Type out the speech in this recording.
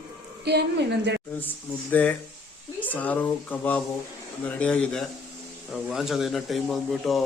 ಏನು ಇನ್ನೊಂದೆರಡು. ಫ್ರೆಂಡ್ಸ್, ಮುದ್ದೆ, ಸಾರು, ಕಬಾಬು ಎಲ್ಲ ರೆಡಿಯಾಗಿದೆ. ವಾಂಚದ ಏನೋ ಟೈಮ್ ಬಂದ್ಬಿಟ್ಟು.